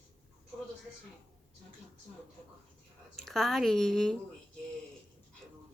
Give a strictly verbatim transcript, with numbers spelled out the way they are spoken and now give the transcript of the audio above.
앞으로도 사실 저는 잊지 못할 것 같아요. 아주. 까리. 그리고 이게 발목이.